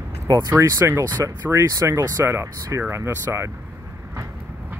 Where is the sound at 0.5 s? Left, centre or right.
Right.